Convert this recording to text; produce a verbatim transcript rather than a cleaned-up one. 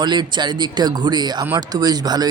মলের চারিদিকটা ঘুরে আমার তো বেশ ভালোই।